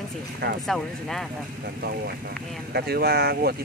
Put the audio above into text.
จังซี่ ครับ มื้อเช้าจังซี่นะค่ะ การต่องวดเนาะ แม่น ก็ถือว่างวดที่